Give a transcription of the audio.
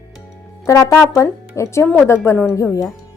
तर आता आपण याचे मोदक बनवून घेऊया.